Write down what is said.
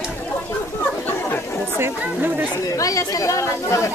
No sé, no, gracias.